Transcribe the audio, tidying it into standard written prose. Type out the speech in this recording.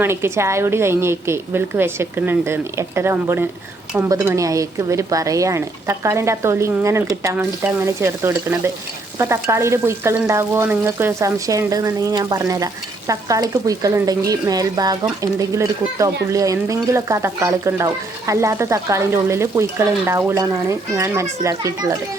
മണിക്ക് ചായ കുടി കഴിഞ്ഞേക്ക് ഇവൾക്ക് വിശക്കുന്നുണ്ട്. 8:30 9 മണിയായേക്ക് ഇവർ പറയാണ് തക്കാളിന്റെ ആ തൊലി ഇങ്ങനെ കിട്ടാൻ വേണ്ടിയിട്ട് അങ്ങനെ ചേർത്ത് കൊടുക്കുന്നത്. അപ്പോൾ തക്കാളിയിൽ പുഴുക്കളുണ്ടാകുമോ നിങ്ങൾക്ക് സംശയം ഉണ്ടെന്നുണ്ടെങ്കിൽ ഞാൻ പറഞ്ഞുതരാം. തക്കാളിക്ക് പുഴുക്കളുണ്ടെങ്കിൽ മേൽഭാഗം എന്തെങ്കിലും ഒരു കുത്തോ പുള്ളിയോ എന്തെങ്കിലുമൊക്കെ ആ തക്കാളിക്ക് ഉണ്ടാവും. അല്ലാത്ത തക്കാളിന്റെ ഉള്ളിൽ പുഴുക്കൾ ഉണ്ടാവില്ല എന്നാണ് ഞാൻ മനസ്സിലാക്കിയിട്ടുള്ളത്.